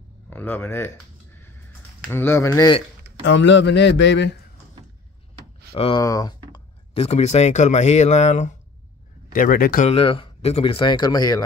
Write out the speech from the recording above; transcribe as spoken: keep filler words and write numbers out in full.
I'm loving that. I'm loving that. I'm loving that, baby. Uh, this gonna be the same color my headliner. That right, that color there. This gonna be the same color my headliner.